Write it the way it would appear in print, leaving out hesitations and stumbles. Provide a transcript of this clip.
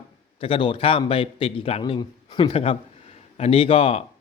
จะกระโดดข้ามไปติดอีกหลังหนึ่ง นะครับ อันนี้ก็